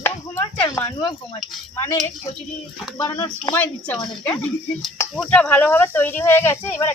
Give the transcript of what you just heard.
ঘুমাচ্ছে আর মানুও ঘুমাচ্ছে, মানে কচুরি বানানোর সময় দিচ্ছে আমাদেরকে। পুরটা ভালোভাবে তৈরি হয়ে গেছে। এবার।